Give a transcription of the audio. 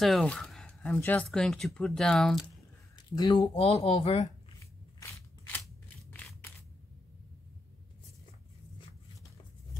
So I'm just going to put down glue all over.